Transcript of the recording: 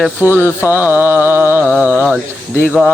ফুল ফল।